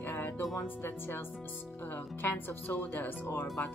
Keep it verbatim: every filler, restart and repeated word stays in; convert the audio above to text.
Uh, the ones that sells uh, cans of sodas or bottles.